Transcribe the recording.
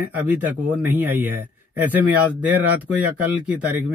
अभी तक वो नहीं आई है। ऐसे में आज देर रात को या कल की तारीख में।